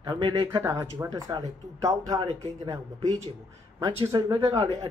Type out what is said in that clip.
ဒါပေမဲ့လည်းခက်တာက Juventus ကလည်းသူတောင်းထားတဲ့ကိန်းဂဏန်းကိုမပေးချင်ဘူး။ Manchester United ကလည်း